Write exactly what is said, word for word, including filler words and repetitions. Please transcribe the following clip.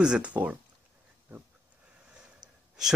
Use it for.